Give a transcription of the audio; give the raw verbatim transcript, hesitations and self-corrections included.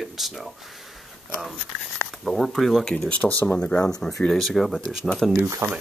Getting snow. Um, but we're pretty lucky. There's still some on the ground from a few days ago, but there's nothing new coming.